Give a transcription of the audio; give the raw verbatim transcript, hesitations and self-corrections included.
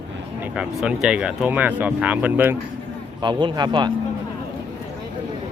นี่ครับสนใจก็โทรมาสอบถามเพิ่นเบิ่ง ขอบคุณครับพ่อ